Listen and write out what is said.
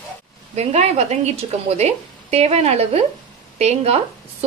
வெங்காயம் வதங்கிட்டு இருக்கும் போதே தேவையான அளவு தேங்காய்,